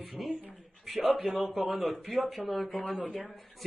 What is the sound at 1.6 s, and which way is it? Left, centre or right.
Speech, right.